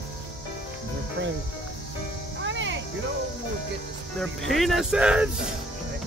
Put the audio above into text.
They're private parts. You know, get this. Their penises!